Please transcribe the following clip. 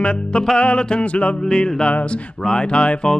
Met the Palatins' lovely lass, right I fall.